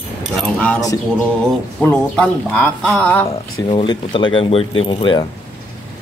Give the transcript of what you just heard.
Dalawang araw puro pulutan, baka. Sinulit mo talaga ang birthday mo, pre, ah.